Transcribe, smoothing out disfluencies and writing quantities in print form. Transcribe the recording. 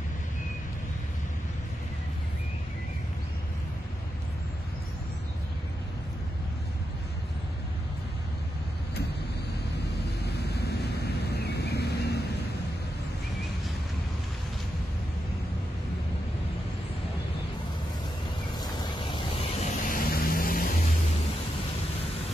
(no speech)